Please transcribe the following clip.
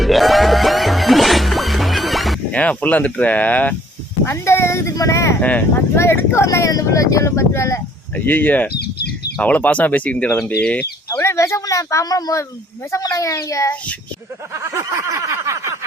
ஏன் ஃபுல்லாக வந்துட்டுற? வந்தது எதுக்கு தெரியுமாண்ணே? ஆ. 10 ரூபா எடுக்க வந்தாங்க அந்த பிள்ளை வச்சு 10 ரூபாயில. ஐயய்ய, அவ்வளோ பாசமாக பேசிக்கிட்டு இருந்தியடா தம்பி. அவ்வளோ விஷம் பண்ண பாம்பளம் விஷம் பண்ணாங்க.